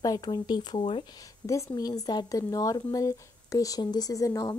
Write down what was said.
By 24. This means that the normal patient, this is a normal.